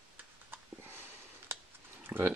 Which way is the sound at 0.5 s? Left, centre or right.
Right.